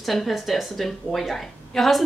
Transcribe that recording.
Tandpasta, så den bruger jeg. Jeg har også en